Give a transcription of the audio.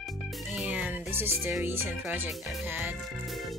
And this is the recent project I've had.